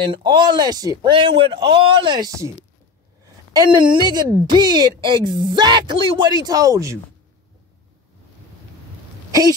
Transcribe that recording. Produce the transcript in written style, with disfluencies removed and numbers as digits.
And all that shit. Ran with all that shit. And the nigga did exactly what he told you. He